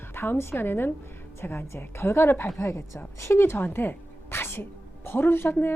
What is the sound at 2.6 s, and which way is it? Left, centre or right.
A woman's voice, left.